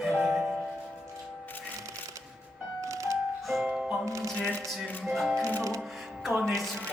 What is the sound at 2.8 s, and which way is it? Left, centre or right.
Music, right.